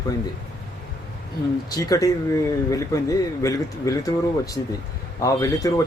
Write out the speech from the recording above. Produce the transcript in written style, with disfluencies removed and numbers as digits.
పోయింది, చీకటి వెళ్ళిపోయింది, వెలుతురు వచ్చింది. ఆ వెలుతురు.